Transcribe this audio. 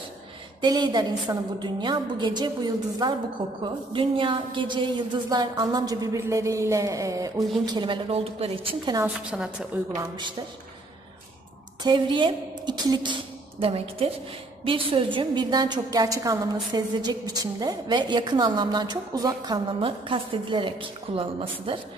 Deli eder insanı bu dünya, bu gece, bu yıldızlar, bu koku. Dünya, gece, yıldızlar anlamca birbirleriyle uygun kelimeler oldukları için tenasüp sanatı uygulanmıştır. Tevriye ikilik demektir. Bir sözcüğün birden çok gerçek anlamını sezdirecek biçimde ve yakın anlamdan çok uzak anlamı kastedilerek kullanılmasıdır.